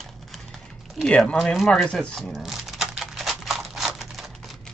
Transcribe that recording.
Yeah, I mean, Marcus, that's, you know.